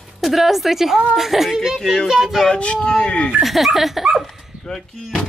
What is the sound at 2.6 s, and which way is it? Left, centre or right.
Speech, left.